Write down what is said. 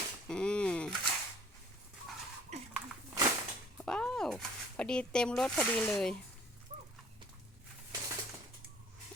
ว้าว พอดีเต็มรถพอดีเลย